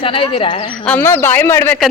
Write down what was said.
ಅಮ್ಮ ಬಾಯ್ ಮಾಡ್ಬೇಕಂತ.